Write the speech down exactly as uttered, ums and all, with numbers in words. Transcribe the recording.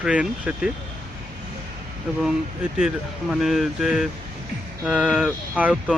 Train সেটি, এবং এটির মানে যে আয়তন।